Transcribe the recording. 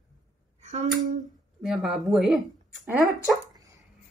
हम मेरा बाबू है ये, है ना बच्चा।